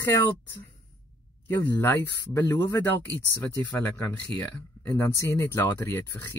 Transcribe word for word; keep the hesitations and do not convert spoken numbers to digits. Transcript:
Geld, jou lyf beloof dalk iets wat jy vir hulle kan gee en dan sê jy net later jy het vergeet.